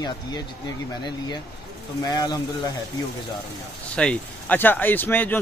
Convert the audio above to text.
आती है जितने की मैंने ली है, तो मैं अल्हम्दुलिल्लाह हैप्पी होके जा रहा हूँ यहाँ। सही। अच्छा, इसमें जो।